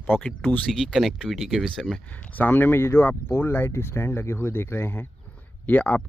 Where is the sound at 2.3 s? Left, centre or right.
Left.